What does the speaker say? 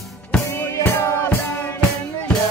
We all live in the